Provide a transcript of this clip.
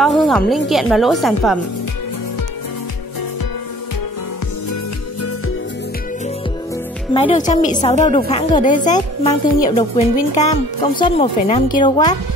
Hư hỏng linh kiện và lỗi sản phẩm. Máy được trang bị 6 đầu đục hãng GDZ mang thương hiệu độc quyền Wincam, công suất 1,5 kW.